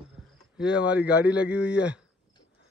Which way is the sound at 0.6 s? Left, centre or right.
Centre.